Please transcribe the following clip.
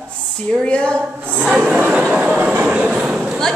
Syria?